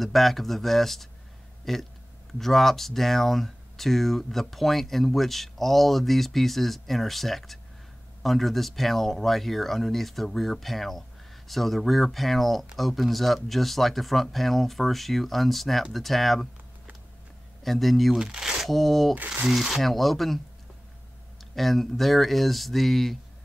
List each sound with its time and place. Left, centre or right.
0.0 s speech: centre
17.6 s speech: centre
18.2 s speech: centre
19.1 s speech: right
19.4 s speech: centre
21.4 s speech: centre